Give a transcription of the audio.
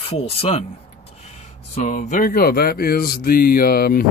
Full sun. So there you go. That is the